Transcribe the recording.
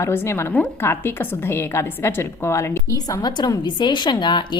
ఆ రోజునే మనము కార్తీక శుద్ధ ఏకాదశిగా జరుపుకోవాలండి. ఈ సంవత్సరం విశేషంగా